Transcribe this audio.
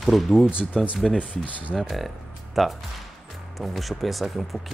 Produtos e tantos benefícios, né? Tá. Então deixa eu pensar aqui um pouquinho.